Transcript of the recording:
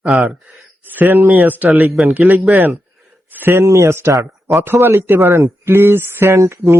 Send me star লিখবেন। কি লিখবেন? Send me star, অথবা লিখতে পারেন please send me.